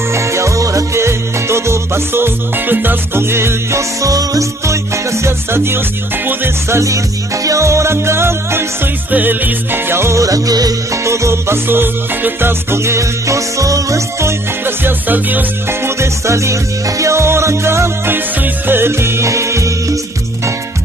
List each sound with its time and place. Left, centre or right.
0.1 s music: right
4.0 s music: right
7.4 s music: right
9.1 s music: right
10.2 s music: right
11.1 s music: right
14.8 s music: right
16.0 s music: right